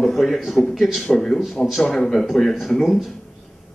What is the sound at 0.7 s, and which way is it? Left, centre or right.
Speech, centre.